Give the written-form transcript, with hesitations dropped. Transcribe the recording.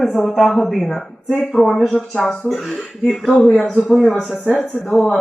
Золота година. Цей проміжок часу від того, як зупинилося серце, до